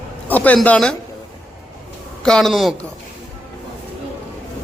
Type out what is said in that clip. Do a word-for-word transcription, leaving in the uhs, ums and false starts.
അപ്പൊ എന്താണ് കാണുന്നത് നോക്കാം.